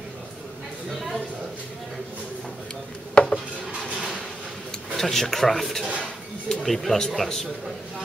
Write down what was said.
Touch of craft. B++.